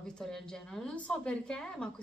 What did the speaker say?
Vittoria al Genoa. Non so perché, ma